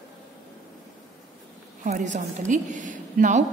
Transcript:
Horizontally. Now